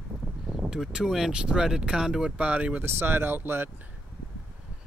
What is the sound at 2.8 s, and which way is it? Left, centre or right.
Speech, right.